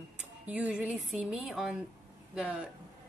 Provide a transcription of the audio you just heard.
You usually see me on the